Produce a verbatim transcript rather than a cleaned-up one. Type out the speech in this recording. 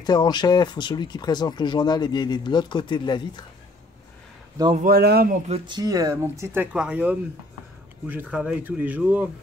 En chef ou celui qui présente le journal, eh bien, il est de l'autre côté de la vitre. Donc voilà mon petit, euh, mon petit aquarium où je travaille tous les jours.